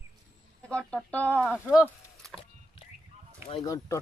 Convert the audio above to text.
God, Toto, aso. My God.